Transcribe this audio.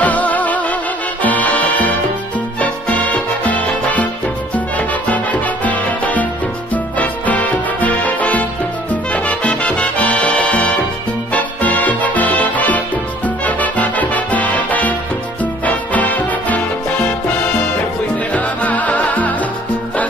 Te fuiste nada más.